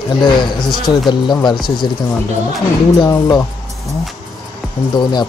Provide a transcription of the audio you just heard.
എന്റെ സിസ്റ്റർ ഇതെല്ലാം വരച്ച് വെച്ചിരിക്കുന്നുണ്ട്. കണ്ടപ്പോൾ അടിപൊളിയാണല്ലോ എന്ന് തോന്നി.